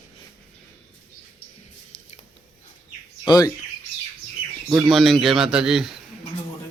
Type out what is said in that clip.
ઓય, good morning, જય માતાજી.